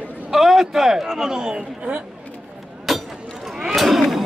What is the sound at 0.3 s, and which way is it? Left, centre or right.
A man's voice, centre.